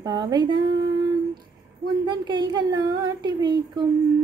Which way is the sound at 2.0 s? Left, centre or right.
Centre.